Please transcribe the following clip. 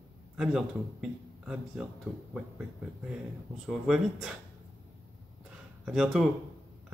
À bientôt, oui, à bientôt. Ouais, on se revoit vite. À bientôt.